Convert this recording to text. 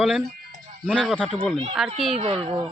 বলেন, মনের কথাটা বলেন। আর কি বলবো?